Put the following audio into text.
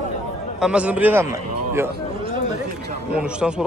Hammasini bir yerdanmi? Yo'q. 13 dan.